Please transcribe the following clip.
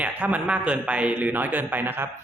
เนี่ยถ้ามันมากเกินไปหรือน้อยเกินไปนะครับ